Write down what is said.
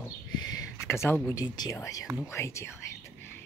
Сказал, будет делать. Ну, хай делает.